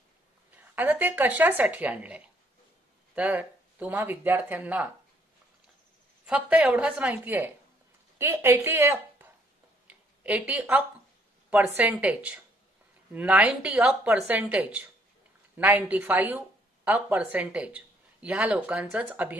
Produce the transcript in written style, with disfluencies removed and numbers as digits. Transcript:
आता ते कशासाठी आणलंय? तर तुम्हा विद्यार्थ्यांना फक्त एवढंच माहिती आहे की 80 up percentage, 90 up percentage, 95 up percentage ह्या लोकांचंच.